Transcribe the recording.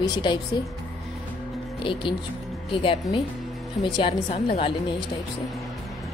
इसी टाइप से 1 इंच के गैप में हमें 4 निशान लगा लेने हैं इस टाइप से।